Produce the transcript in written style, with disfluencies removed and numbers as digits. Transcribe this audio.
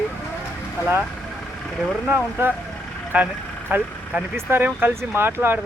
అలా ఇక్కడ ఎవరన్నా ఉంటా కనిపిస్తారేమో, కలిసి మాట్లాడదాం.